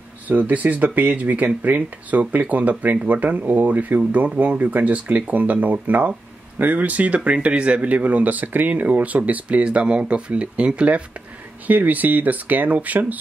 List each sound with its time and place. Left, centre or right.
0.3 s speech: right
11.6 s speech: right